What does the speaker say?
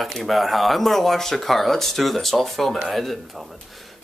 Talking about how I'm gonna wash the car. Let's do this. I'll film it. I didn't film it.